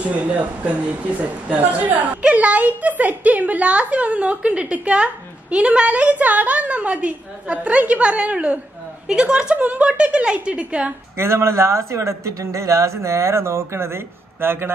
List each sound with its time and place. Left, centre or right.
0.0 s a woman's voice: right
11.1 s speech: right